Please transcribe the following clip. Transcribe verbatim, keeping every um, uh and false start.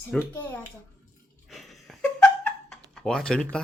재밌게 해야죠. 와, 재밌다.